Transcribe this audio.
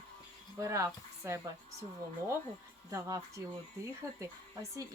Вбирав в себе всю вологу, давав тілу дихати, а всі